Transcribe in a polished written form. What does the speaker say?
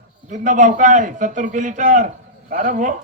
दूधना भाव काय? 70 रुपये लिटर. का रे भो?